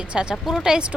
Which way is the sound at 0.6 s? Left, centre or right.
Centre.